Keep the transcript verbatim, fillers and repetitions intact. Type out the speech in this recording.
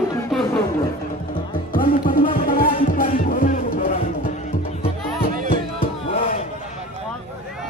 Kishore Singh.